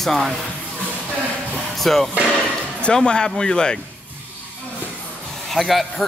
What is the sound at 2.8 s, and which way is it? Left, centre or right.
Speech, centre.